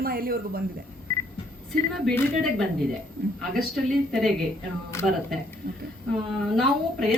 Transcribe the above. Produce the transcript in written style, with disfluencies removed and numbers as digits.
ಎಲ್ಲಿವರೆಗೂ ಬಂದಿದೆ? ಸಿನಿಮಾ ಬಿಡುಗಡೆಗೆ ಬಂದಿದೆ, ಆಗಸ್ಟಲ್ಲಿ ತೆರೆಗೆ ಬರುತ್ತೆ. ನಾವು ಪ್ರಯತ್ನ.